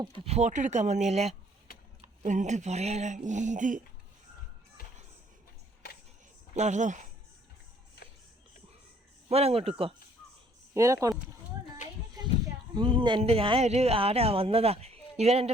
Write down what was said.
Photo എടുക്കാൻ വന്നില്ലേ? എന്ത് പറയാനാ ഇത്. നടന്നോ മോനങ്ങോട്ടിക്കോ. ഇവനെ കൊണ്ട് എന്റെ ഞാനൊരു ആടാ വന്നതാ. ഇവനെന്റെ.